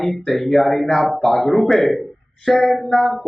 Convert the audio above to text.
તૈયારીના ભાગરૂપે શહેરના.